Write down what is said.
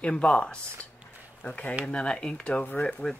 embossed. Okay, and then I inked over it with